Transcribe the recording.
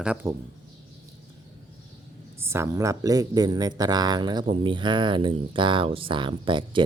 ครับผม สำหรับเลขเด่นในตารางนะครับผมมี 5 1 9 3 8 7